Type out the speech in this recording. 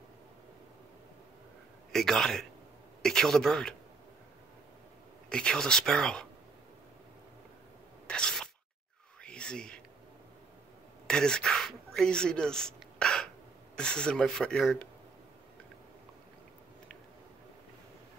It got it. It killed a bird. It killed a sparrow. That's crazy. That is craziness. This is in my front yard.